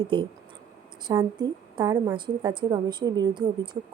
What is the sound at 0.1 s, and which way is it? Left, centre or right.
A woman's voice, right.